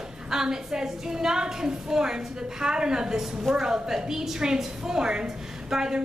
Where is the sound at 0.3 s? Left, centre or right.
Centre.